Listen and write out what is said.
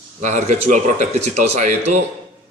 Nah, harga jual produk digital saya itu